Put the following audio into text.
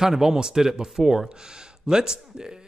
Kind of almost did it before. Let's.